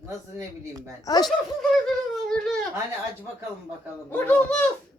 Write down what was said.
Nasıl ne bileyim ben. Aç. Hani aç bakalım bakalım. Olmaz.